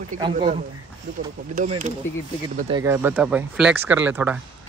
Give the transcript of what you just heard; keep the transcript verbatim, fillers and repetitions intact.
हमको। रुको रुको, दो मिनट रुको। टिकट टिकट बताएगा, बता भाई, फ्लेक्स कर ले थोड़ा।